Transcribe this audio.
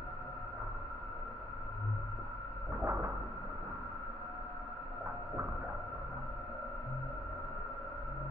(no speech)